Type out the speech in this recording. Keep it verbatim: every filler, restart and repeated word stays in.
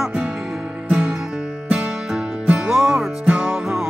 Mountain beauty that the Lord's called home.